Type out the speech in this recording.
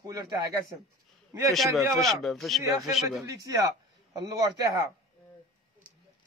Couleur تاعها قسم. في الشباب، في الشباب، في الشباب، في الشباب. ال noir تاعها.